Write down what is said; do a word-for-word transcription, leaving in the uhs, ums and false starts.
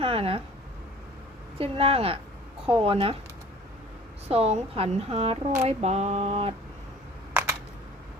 ห้านะ เส้นล่างอะคอนะ สองพันห้าร้อยบาท